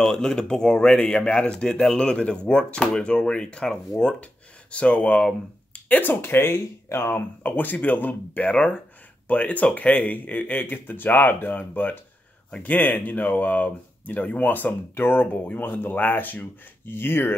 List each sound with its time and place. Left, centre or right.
0.0 s speech: centre; by 17.4 s left